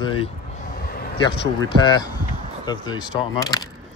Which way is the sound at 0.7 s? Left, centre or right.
Left.